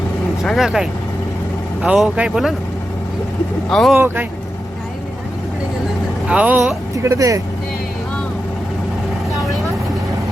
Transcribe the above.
सांगा काय. अहो काय बोला ना. अहो काय, अहो तिकडे ते.